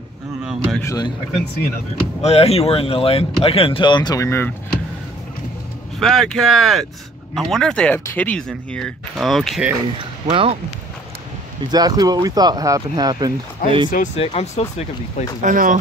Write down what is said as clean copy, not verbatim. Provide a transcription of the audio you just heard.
I don't know, actually. I couldn't see another. Oh yeah, you were in the lane. I couldn't tell until we moved. Fat Cats! I wonder if they have kitties in here. Okay, well, exactly what we thought happened, happened. I am so sick. I'm so sick of these places. I know.